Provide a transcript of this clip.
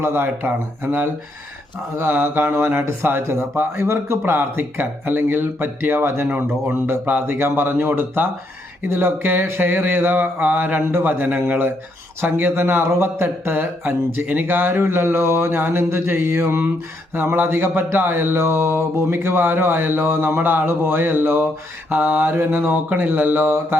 ഉള്ളതായിട്ടാണ് എന്നാൽ കാണുവാനായിട്ട് സാധിച്ചത്. അപ്പം ഇവർക്ക് പ്രാർത്ഥിക്കാൻ അല്ലെങ്കിൽ പറ്റിയ വചനമുണ്ടോ? ഉണ്ട്. പ്രാർത്ഥിക്കാൻ പറഞ്ഞു കൊടുത്ത ഇതിലൊക്കെ ഷെയർ ചെയ്ത ആ രണ്ട് വചനങ്ങൾ, സങ്കീർത്തനം 68:5, എനിക്കാരുമില്ലല്ലോ, ഞാൻ എന്ത് ചെയ്യും, നമ്മളധികപ്പറ്റായല്ലോ, ഭൂമിക്ക് ഭാരമായല്ലോ, നമ്മുടെ ആള് പോയല്ലോ, ആരും എന്നെ നോക്കണില്ലല്ലോ.